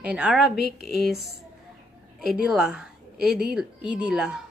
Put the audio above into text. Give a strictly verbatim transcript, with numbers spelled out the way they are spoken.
In Arabic is Edila, Edil, Idila.